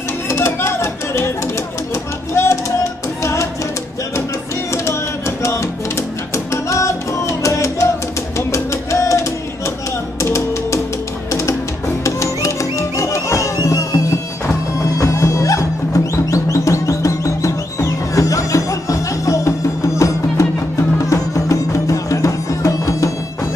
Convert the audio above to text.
Naciste para quererme, ¿qué culpa tiene el huizache de haber nacido en el campo? La culpa la tuve yo, de haberte querido tanto. ¿Yo qué culpa tengo de haber nacido?